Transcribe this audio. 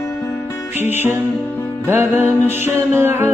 Wc-icem baba-m ccemɛa,